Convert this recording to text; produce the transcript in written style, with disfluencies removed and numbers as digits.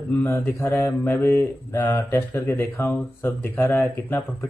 दिखा रहा है, मैं भी टेस्ट करके देखा हूँ, सब दिखा रहा है कितना प्रॉफिट।